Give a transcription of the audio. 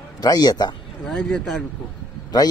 Raiyeta. Raiyeta nuku.